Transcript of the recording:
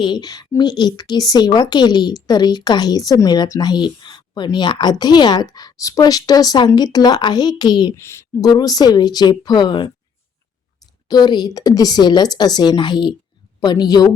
मी इतकी सेवा केली तरी काहीच मिळत नाही. पण या अध्यायात स्पष्ट सांगितलं आहे की गुरुसेवेचे फळ त्वरित दिसेलच असे नाही, पण योग्य.